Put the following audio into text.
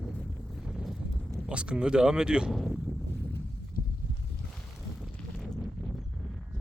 Baskınlığı devam ediyor.